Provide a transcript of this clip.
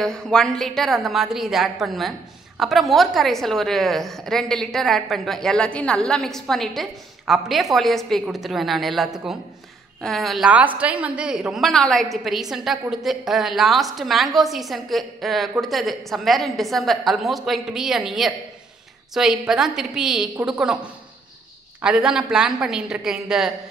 1 litre அந்த மாதிரி இது ஆட் பண்ணுவேன். அப்புறம் மோர் கரைசல் ஒரு 2 லிட்டர் ஆட் பண்ணுவேன். எல்லாத்தையும் நல்லா மிக்ஸ் பண்ணிவிட்டு அப்படியே ஃபாலியர் ஸ்ப்ரே கொடுத்துருவேன் நான் எல்லாத்துக்கும். லாஸ்ட் டைம் வந்து ரொம்ப நாள் ஆயிடுச்சு, இப்போ ரீசெண்டாக கொடுத்து லாஸ்ட் மேங்கோ சீசனுக்கு கொடுத்தது somewhere in December, almost going to be an year. So இப்போ தான் திருப்பி கொடுக்கணும். அதுதான் நான் பிளான் பண்ணிட்டு இருக்கேன். இந்த